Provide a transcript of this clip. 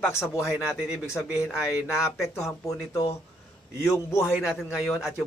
Impact sa buhay natin. Ibig sabihin ay naapektuhan po nito yung buhay natin ngayon at yung